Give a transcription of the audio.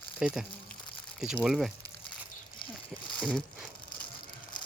তাই তো? কিছু বলবে? হুম।